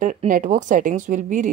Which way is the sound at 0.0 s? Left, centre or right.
Right.